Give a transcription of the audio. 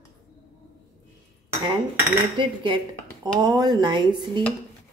And let it get all nicely